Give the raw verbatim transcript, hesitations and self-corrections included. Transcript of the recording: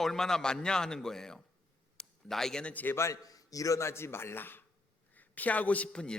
얼마나 많냐 하는 거예요. 나에게는 제발 일어나지 말라. 피하고 싶은 일.